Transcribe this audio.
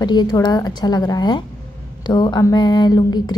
पर ये थोड़ा अच्छा लग रहा है। तो अब मैं लूँगी।